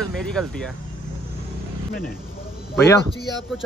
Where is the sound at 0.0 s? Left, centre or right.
Centre.